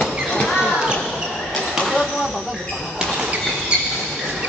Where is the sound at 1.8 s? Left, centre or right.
Centre.